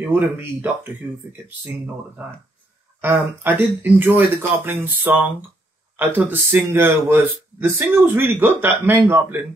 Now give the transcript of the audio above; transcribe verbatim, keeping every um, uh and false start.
It wouldn't be Doctor Who if it kept singing all the time. Um, I did enjoy the Goblin song. I thought the singer was the singer was really good, that main goblin.